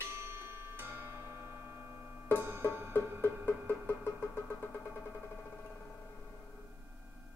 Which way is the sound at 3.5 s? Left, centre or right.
Left.